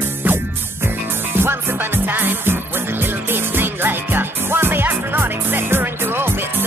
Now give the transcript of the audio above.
Once upon a time was a little bitch named Laika. One day astronautics set her into orbit.